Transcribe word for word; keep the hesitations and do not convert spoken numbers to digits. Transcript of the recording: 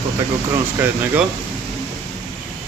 Do tego krążka jednego.